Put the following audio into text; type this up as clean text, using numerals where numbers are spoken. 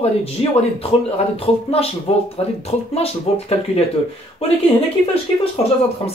غادي تجي وغادي تدخل 12 فولت، غادي تدخل 12 فولت ال calculateur. ولكن هنا كيفاش خرجت هاد؟